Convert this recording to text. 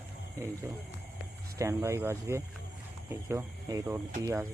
এই যে stand by বাজবে, এই যে এই রোড দিয়ে আসবে।